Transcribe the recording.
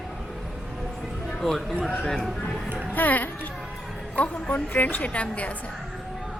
ও, এটা তোমার ট্রেন। হ্যাঁ, কখন কোন ট্রেন সে টাইম দেওয়া আছে।